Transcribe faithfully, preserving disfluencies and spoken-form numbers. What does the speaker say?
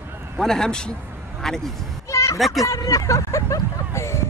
وأنا همشي على ايدي. مركز.